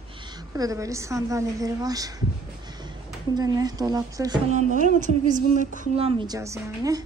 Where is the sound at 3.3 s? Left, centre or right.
Centre.